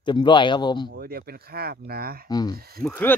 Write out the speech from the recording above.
เต็มร้อยครับผม โอ้ย เดี๋ยวเป็นคราบนะ เมื่อคืน